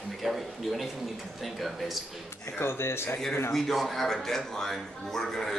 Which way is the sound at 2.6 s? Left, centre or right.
Left.